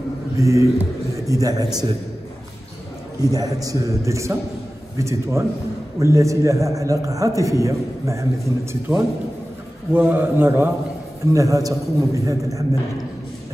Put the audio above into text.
بإذاعة ديكسا بتطوان، والتي لها علاقة عاطفية مع مدينة تطوان، ونرى أنها تقوم بهذا العمل.